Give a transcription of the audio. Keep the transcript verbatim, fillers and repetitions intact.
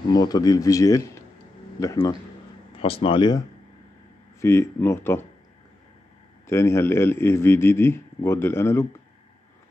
النقطة دي ال VGL اللي إحنا فحصنا عليها. في نقطة تاني اللي قال إيه VDD جهد ال analog.